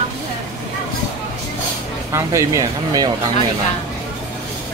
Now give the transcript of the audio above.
汤配面，他们没有汤面啊。